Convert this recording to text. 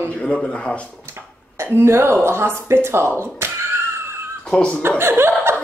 Did you end up in a hostel? No, a hospital. Close enough.